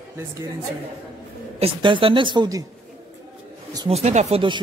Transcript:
Let's get into it. Is daar niks fout nie? Is mos net 'n fotoshoot.